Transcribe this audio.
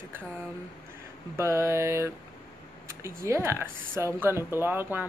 To come. But yeah, so I'm gonna vlog while